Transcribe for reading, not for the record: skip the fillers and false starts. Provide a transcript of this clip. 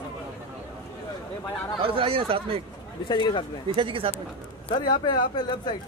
और सर आइए ना साथ में एक। दिशा जी के साथ में। दिशा जी के साथ में। सर यहाँ पे लेफ्ट साइड।